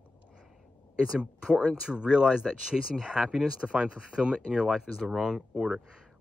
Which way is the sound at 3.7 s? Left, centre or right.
Right.